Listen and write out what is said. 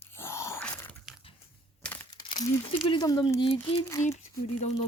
Deep skibidi dum dum deep deep deep skibidi dum dum.